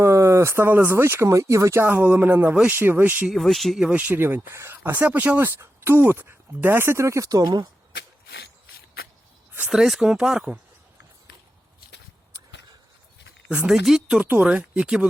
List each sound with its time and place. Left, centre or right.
0.0 s speech: right
1.8 s speech: right
3.2 s speech: centre
3.8 s speech: centre
4.2 s speech: right
5.5 s speech: right
9.6 s speech: centre
13.7 s speech: centre
14.2 s speech: centre